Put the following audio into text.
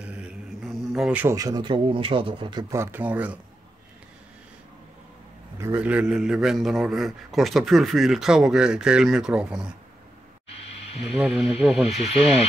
Non lo so se ne trovo uno usato da qualche parte, ma vedo. Li vendono, costa più il cavo che il microfono. Allora il microfono è sistemato.